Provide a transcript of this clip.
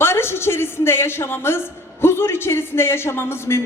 Barış içerisinde yaşamamız, huzur içerisinde yaşamamız mümkün.